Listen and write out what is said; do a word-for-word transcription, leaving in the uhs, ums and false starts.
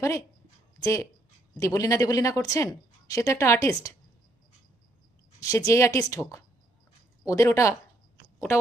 পারে যে দেবলীনা দেবলীনা করছেন, সে তো একটা আর্টিস্ট, সে যেই আর্টিস্ট হোক, ওদের ওটা ওটা।